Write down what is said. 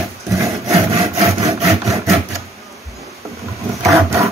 (no speech)